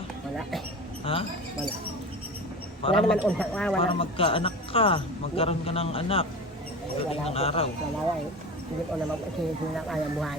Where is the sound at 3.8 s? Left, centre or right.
Centre.